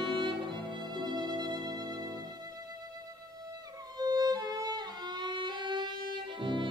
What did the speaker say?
(no speech)